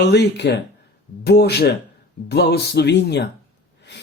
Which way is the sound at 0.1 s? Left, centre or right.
Left.